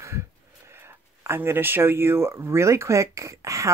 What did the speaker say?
I'm going to show you really quick how